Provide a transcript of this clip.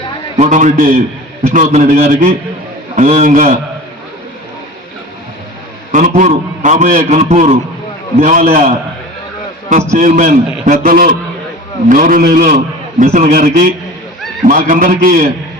కోటంరెడ్డి విష్ణువర్ధన్ రెడ్డి గారికి, అదేవిధంగా కనుపూరు రాబోయే కనుపూరు దేవాలయ ట్రస్ట్ చైర్మన్ పెద్దలు గౌరవనీయులు దశన గారికి, మాకందరికీ.